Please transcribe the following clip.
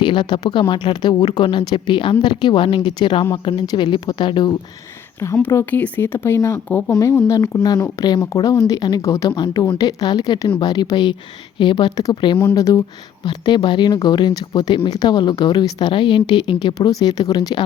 ఇలా తప్పుగా మాట్లాడితే ఊరుకోనని చెప్పి అందరికీ వార్నింగ్ ఇచ్చి రామ్ అక్కడి నుంచి వెళ్ళిపోతాడు. రామ్ బ్రోకి సీత పైన కోపమే ఉందనుకున్నాను, ప్రేమ కూడా ఉంది అని గౌతమ్ అంటూ ఉంటే తాళి కట్టిన భార్యపై ఏ భర్తకు ప్రేమ ఉండదు? భర్తే భార్యను గౌరవించకపోతే మిగతా వాళ్ళు గౌరవిస్తారా ఏంటి? ఇంకెప్పుడు సీత గురించి.